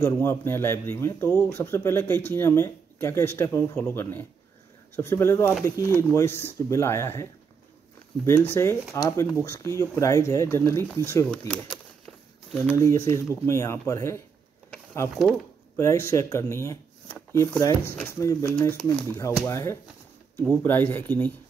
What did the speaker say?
करूँगा अपने लाइब्रेरी में। तो सबसे पहले कई चीज़ें हमें क्या क्या स्टेप हमें फॉलो करने हैं। सबसे पहले तो आप देखिए ये इनवॉइस जो बिल आया है, बिल से आप इन बुक्स की जो प्राइस है जनरली पीछे होती है। जनरली जैसे इस बुक में यहाँ पर है, आपको प्राइस चेक करनी है। ये प्राइस इसमें जो बिल ने इसमें दिखा हुआ है वो प्राइस है कि नहीं।